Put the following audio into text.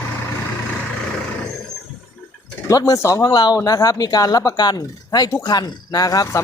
รถมือสองของเรานะครับ มีการรับประกันให้ทุกคันนะครับ